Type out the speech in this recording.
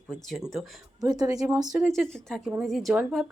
পর্যন্ত। ভেতরে যে ময়শ্চারাইজার থাকে, মানে যে জল ভাব।